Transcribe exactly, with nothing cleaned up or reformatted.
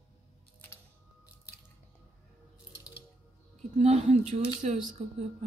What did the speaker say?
कितना जूस है उसका पूरा।